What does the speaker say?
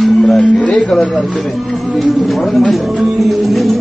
சூப்பராக இருக்கு. ஒரே கலர் தான் ரெண்டுமே. இது குழந்தை மாதிரி இருக்கு.